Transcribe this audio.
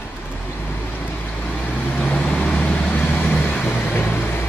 (no speech)